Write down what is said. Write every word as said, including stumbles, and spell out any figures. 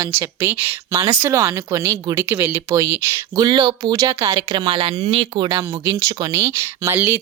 అని చెప్పి మనసులో అనుకొని గుడికి వెళ్ళిపోయి గుళ్ళో పూజా కార్యక్రమాలన్నీ కూడా ముగించుకొని మళ్ళీ.